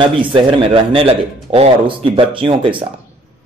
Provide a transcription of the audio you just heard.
अजनबी शहर में रहने लगे और उसकी बच्चियों के साथ।